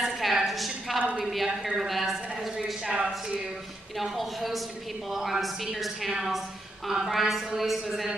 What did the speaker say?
Jessica, who should probably be up here with us, has reached out to a whole host of people on the speakers panels. Brian Solis was in.